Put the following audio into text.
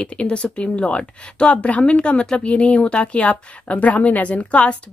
In the Supreme Lord. तो आप ब्राह्मण का मतलब ये नहीं होता कि आप ब्राह्मण as in cast.